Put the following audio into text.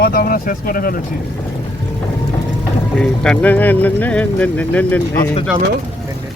আমরা শেষ করে ফেলেছি। আস্তে চলো।